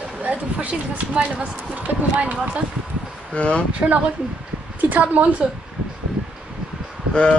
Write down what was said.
Du verstehst nicht, was ich meine, was ich mit Rücken meine, warte. Ja. Schöner Rücken. Zitat Monte. Ja.